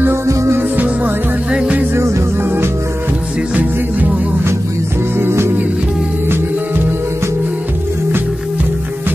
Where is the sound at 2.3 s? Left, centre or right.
Right.